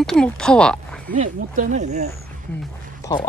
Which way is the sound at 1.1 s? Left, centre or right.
Right.